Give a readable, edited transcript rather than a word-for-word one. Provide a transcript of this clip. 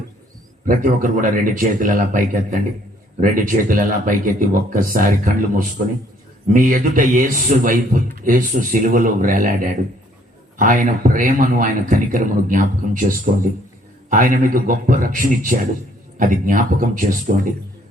ప్రతి ఒక్కరు కూడా రెండు చేతులు అలా పైకెత్తండి. రెండు చేతులు అలా పైకెత్తి ఒక్కసారి కళ్ళు మూసుకొని మీ ఎదుట యేసు వైపు, యేసు సిలువలో వ్రేలాడాడు. ఆయన ప్రేమను, ఆయన కనికరమును జ్ఞాపకం చేసుకోండి. ఆయన మీకు గొప్ప రక్షణ ఇచ్చాడు, అది జ్ఞాపకం చేసుకోండి.